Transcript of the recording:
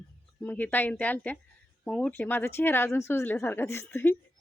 मग ही ताईन ते आलत्या, मग उठले. माझा चेहरा अजून सुजल्यासारखा दिसतोय.